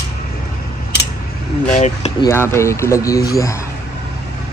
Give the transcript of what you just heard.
Light यहाँ पे एक ही लगी हुई है।